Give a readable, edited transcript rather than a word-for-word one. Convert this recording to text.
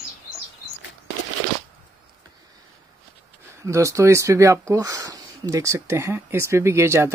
दोस्तों इस पे भी आपको देख सकते हैं, इस पे भी गेज आता।